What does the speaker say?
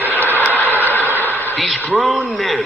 These grown men.